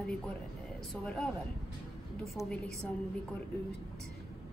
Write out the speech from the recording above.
Vi sover över. Då får vi liksom, vi går ut.